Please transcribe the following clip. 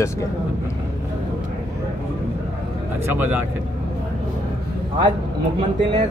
के। अच्छा मजाक है। आज मुख्यमंत्री ने।